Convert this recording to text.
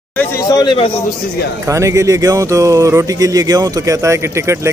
खाने के लिए गया हूँ तो रोटी के लिए गया हूँ तो कहता है कि टिकट।